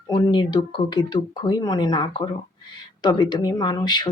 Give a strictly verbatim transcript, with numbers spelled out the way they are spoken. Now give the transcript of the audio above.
অন্যের দুঃখকে দুঃখই মনে না করো, তবে তুমি মানুষ।